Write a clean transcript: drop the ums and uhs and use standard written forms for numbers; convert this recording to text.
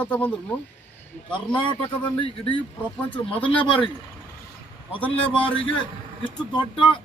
ಅಂತ ಬಂದ್ರು ಕರ್ನಾಟಕದಲ್ಲಿ ಇಡೀ ಪ್ರಪಂಚ ಮೊದಲನೇ ಬಾರಿಗೆ ಇಷ್ಟು ದೊಡ್ಡ.